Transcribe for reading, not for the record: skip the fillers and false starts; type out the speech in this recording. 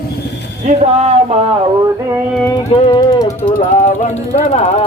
जिजा माऊली गे तुला वंदना.